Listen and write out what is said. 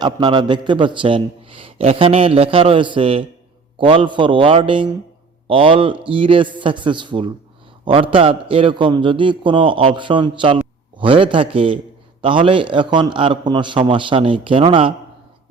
আপনারা দেখতে পাচ্ছেন এখানে লেখা রয়েছে call forwarding all erase successful। অর্থাৎ এরকম যদি কোনো অপশন চালু হয়ে থাকে, তাহলে এখন আর কোনো সমস্যা নেই, কেননা।